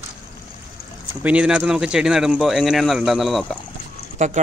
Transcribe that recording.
അപ്പോൾ ഇനി ഇതിനകത്ത് നമുക്ക് ചെടി നടുമ്പോൾ എങ്ങനെയാണ് നടേണ്ടതെന്നുള്ളത് നോക്കാം. തക്കാളി.